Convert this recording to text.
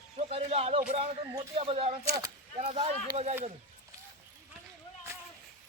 શું કરી લે? હાલો ઉભરા તો મોતી આ બધા તો એના જાય જેવા જાય બધું.